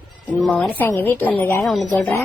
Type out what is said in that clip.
இந்த வருஷம் எங்க வீட்டுல இருந்ததுக்காக ஒண்ணு சொல்றேன்.